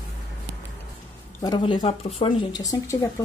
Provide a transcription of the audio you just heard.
Agora eu vou levar pro forno, gente, assim que tiver pronto.